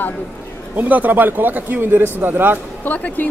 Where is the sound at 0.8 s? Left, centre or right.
Right.